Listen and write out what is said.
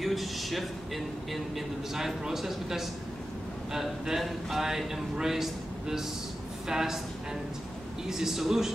Huge shift in the design process, because then I embraced this fast and easy solution.